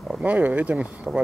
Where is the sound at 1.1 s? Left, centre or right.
Centre.